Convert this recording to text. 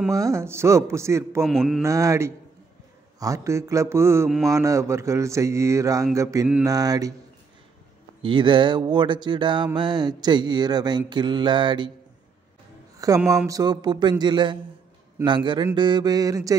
Soap சிற்பம் முன்னாடி art club மாணவர்கள் செய்கிறாங்க பின்னாடி. இதை உடச்சிடாம செய்கிறவன் கில்லாடி. ஹமாம் சோப்பு பெஞ்சில் நாங்கள் ரெண்டு பேரும்.